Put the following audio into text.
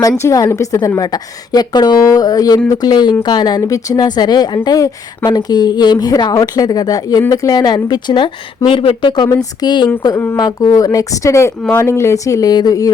మంచిగా అనిపిస్తుంది అనమాట. ఎక్కడో ఎందుకులే ఇంకా అని అనిపించినా సరే, అంటే మనకి ఏమీ రావట్లేదు కదా ఎందుకులే అని అనిపించినా, మీరు పెట్టే కామెంట్స్కి ఇంకో మాకు next day morning లేచి లేదు ఈ